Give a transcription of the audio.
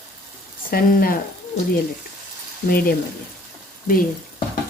ಸಣ್ಣ ಉರಿಯಲ್ಲಿಟ್ಟು ಮೀಡಿಯಮಲ್ಲಿ ಬೇಯಲಿ.